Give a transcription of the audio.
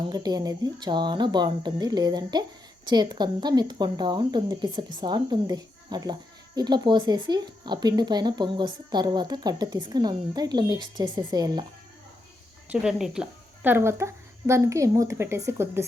సంగటి అనేది చాలా బాగుంటుంది. లేదంటే చేతికంతా మెత్తుకుంటూ ఉంటుంది, పిసపిస ఉంటుంది. అట్లా ఇట్లా పోసేసి ఆ పిండి పైన పొంగొస్తే తర్వాత కట్ట తీసుకుని అంతా ఇట్లా మిక్స్ చేసేసేయాల. చూడండి ఇట్లా. తర్వాత దానికి మూత పెట్టేసి కొద్ది.